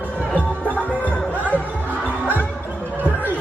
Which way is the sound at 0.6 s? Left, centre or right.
Left.